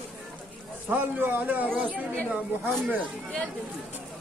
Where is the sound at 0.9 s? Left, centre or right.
Right.